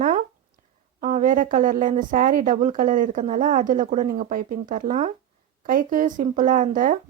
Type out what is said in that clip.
வேறு கலரில் இந்த saree double colour இருக்கிறதுனால அதில் கூட நீங்கள் பைப்பிங் தரலாம். கைக்கு சிம்பிளாக அந்த.